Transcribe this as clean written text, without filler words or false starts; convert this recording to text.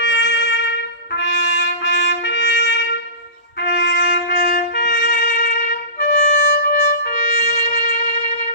(no speech)